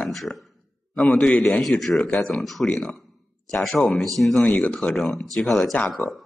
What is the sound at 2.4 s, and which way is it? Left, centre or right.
Speech, centre.